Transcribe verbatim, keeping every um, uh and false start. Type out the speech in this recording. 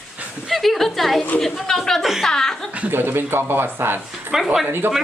พี่เข้าใจน้องๆโดนทุกตา เกือบจะเป็นกองประวัติศาสตร์ มันควร แต่นี่ก็ มัน